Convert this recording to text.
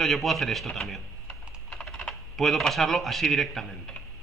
Yo puedo hacer esto también. Puedo pasarlo así directamente.